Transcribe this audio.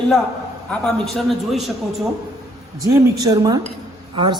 પહેલાં આપ આ મિક્સરને જોઈ શકો છો, જે મિક્સરમાં આર.